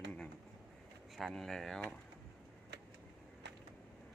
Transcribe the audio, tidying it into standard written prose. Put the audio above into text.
หนึ่งชั้นแล้ว